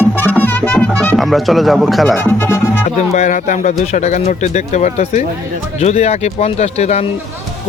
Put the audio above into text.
আমরা চলে যাব খেলায়। নাদিম ভাইয়ের হাতে আমরা 200 টাকার নোটটি দেখতে পারতেছি। যদি আঁকি 50টি রান।